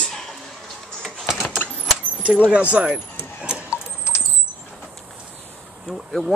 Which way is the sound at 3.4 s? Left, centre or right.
Right.